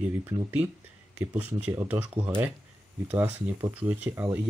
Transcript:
Je vypnutý. Keď posunete o trošku hore, vy to asi nepočujete, ale ide.